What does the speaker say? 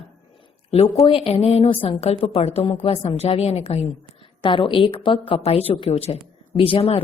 લોકોએ એને એનો સંકલ્પ પડતો મૂકવા સમજાવી અને કહ્યું, તારો એક પગ કપાઈ ચૂક્યો છે, બીજામાં.